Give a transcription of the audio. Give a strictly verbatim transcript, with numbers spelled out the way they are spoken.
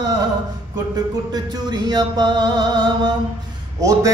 کٹ کٹ چوریاں پاواں۔ اوہدے۔